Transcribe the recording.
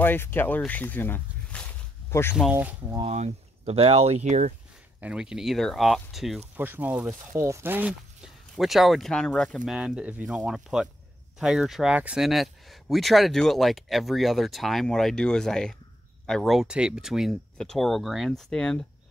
Wife, Ketler, she's gonna push mow along the valley here, and we can either opt to push mow this whole thing, which I would kind of recommend if you don't want to put tire tracks in it. We try to do it like every other time. What I do is I rotate between the Toro Grandstand.